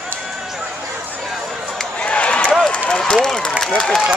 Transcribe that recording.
Boy.